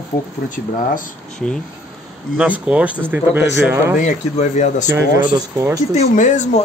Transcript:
Um pouco pro antebraço. Sim. E nas costas tem também EVA. Também aqui do EVA das costas. Que tem o mesmo.